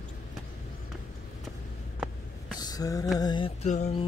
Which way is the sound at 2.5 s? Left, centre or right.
Centre.